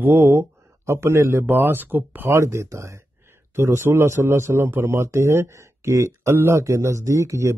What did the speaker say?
वो अपने लिबास को फाड़ देता है। तो रसूलुल्लाह सल्लल्लाहु अलैहि वसल्लम फरमाते हैं कि अल्लाह के नज़दीक ये।